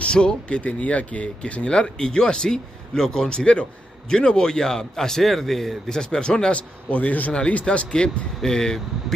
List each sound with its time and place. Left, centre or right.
0.0 s speech: left
0.6 s a man's voice: left
1.2 s speech: left; by 5.2 s centre
5.2 s a man's voice: centre
5.9 s speech: left
6.5 s a man's voice: left
7.7 s speech: centre